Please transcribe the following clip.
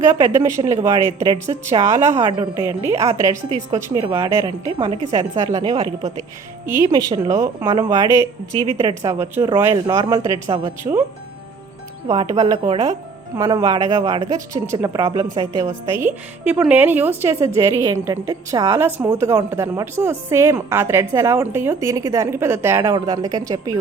పెద్ద మిషన్లకు వాడే థ్రెడ్స్ చాలా హార్డ్ ఉంటాయండి. ఆ థ్రెడ్స్ తీసుకొచ్చి మీరు వాడారంటే మనకి సెన్సార్లు అనేవి అరిగిపోతాయి. ఈ మిషన్లో మనం వాడే జీవి థ్రెడ్స్ అవ్వచ్చు, royal normal threads అవ్వచ్చు, వాటి వల్ల కూడా మనం వాడగా వాడగా చిన్న చిన్న ప్రాబ్లమ్స్ అయితే వస్తాయి. ఇప్పుడు నేను యూజ్ చేసే జరీ ఏంటంటే చాలా స్మూత్గా ఉంటుంది అనమాట. సో సేమ్ ఆ థ్రెడ్స్ ఎలా ఉంటాయో దీనికి దానికి పెద్ద తేడా ఉండదు, అందుకని చెప్పి.